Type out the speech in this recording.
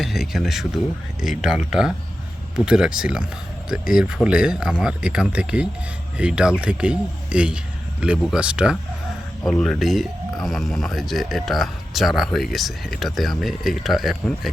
এখানে শুধু এই ডালটা পুঁতে রাখছিলাম। তো এর ফলে আমার এখান থেকেই, এই ডাল থেকেই এই লেবু গাছটা অলরেডি আমার মনে হয় যে এটা চারা হয়ে গেছে। এটাতে আমি এটা এখন।